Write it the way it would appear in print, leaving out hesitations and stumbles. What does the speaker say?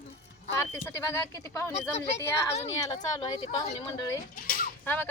पार्टीसाठी बघा किती पाहुणे जमले ते, अजून यायला चालू आहे ते पाहुणे मंडळी. हा बघा.